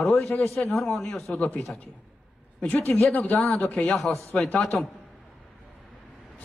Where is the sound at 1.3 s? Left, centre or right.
Left.